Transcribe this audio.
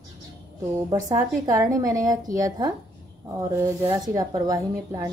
तो बरसात के कारण ही मैंने यह किया था और ज़रा सी लापरवाही में प्लांट।